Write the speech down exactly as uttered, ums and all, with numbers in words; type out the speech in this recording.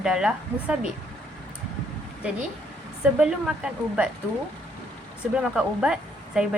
Adalah musabib. Jadi, sebelum makan ubat tu, sebelum makan ubat, saya.